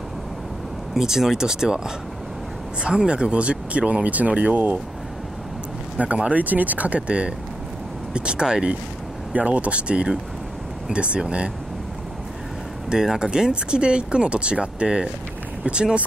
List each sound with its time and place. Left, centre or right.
0.9 s speech: centre
2.8 s speech: right
5.9 s speech: right
6.4 s speech: right
7.0 s speech: right
9.3 s speech: right
12.9 s speech: centre